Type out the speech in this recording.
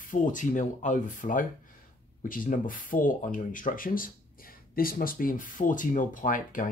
40mm overflow, which is number 4 on your instructions. This must be in 40mm pipe going